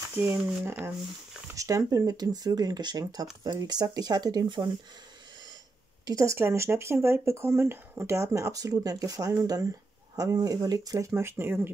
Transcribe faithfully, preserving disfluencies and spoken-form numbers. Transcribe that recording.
Den ähm, Stempel mit den Vögeln geschenkt habe. Weil, wie gesagt, ich hatte den von Dieters kleine Schnäppchenwelt bekommen und der hat mir absolut nicht gefallen. Und dann habe ich mir überlegt, vielleicht möchten irgendjemand.